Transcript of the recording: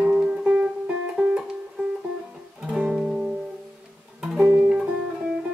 (no speech)